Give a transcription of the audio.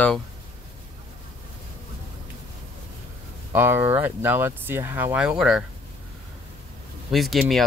Alright, now let's see how I order. Please give me a